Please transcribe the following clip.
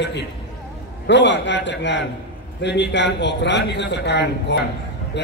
ฐกิจ ระหว่างการจัดงานได้มีการออกร้านนิทรรศการก่อนและ